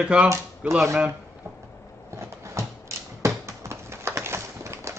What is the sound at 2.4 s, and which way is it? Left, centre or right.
Computer keyboard, right.